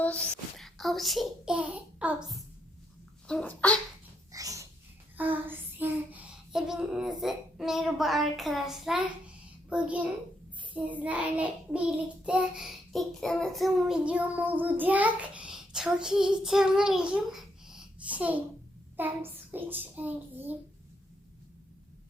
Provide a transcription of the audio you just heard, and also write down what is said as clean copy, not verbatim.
Hepinize merhaba arkadaşlar. Bugün sizlerle birlikte ilk tanıtım videom olacak. Çok heyecanlıyım. Ben su içmeye gideyim.